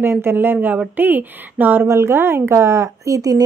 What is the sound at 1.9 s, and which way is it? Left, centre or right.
Speech, right.